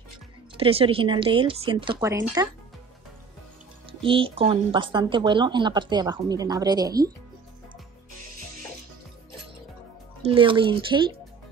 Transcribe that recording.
Precio original de él, 140. Y con bastante vuelo en la parte de abajo. Miren, abre de ahí. Lily and Kate.